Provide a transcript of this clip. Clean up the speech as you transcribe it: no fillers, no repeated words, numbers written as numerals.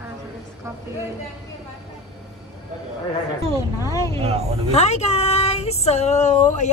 There's coffee. Oh, nice. Hi guys! So,